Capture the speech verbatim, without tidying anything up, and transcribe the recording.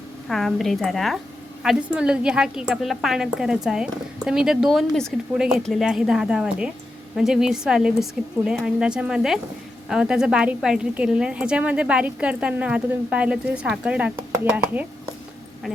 थांब रे जरा. आधीच म्हणलं की हा केक आपल्याला पाण्यात करायचा आहे. तर मी इथे दोन बिस्किट पुडे घेतलेले आहे, दहा दहावाले, म्हणजे वीसवाले बिस्किट पुडे. आणि त्याच्यामध्ये त्याचं बारीक बॅटर केलेलं आहे. ह्याच्यामध्ये बारीक करताना आता तुम्ही पाहिलं तर साखर टाकली आहे. आणि.